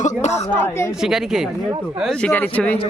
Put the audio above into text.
শিকারি কে? শিকারির ছবি।